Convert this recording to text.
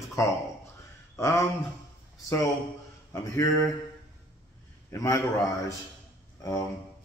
Carl. So I'm here in my garage.